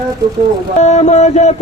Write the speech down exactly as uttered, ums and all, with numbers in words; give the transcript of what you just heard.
तुकोबा माझ्या.